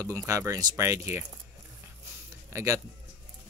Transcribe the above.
Album cover inspired here. I got.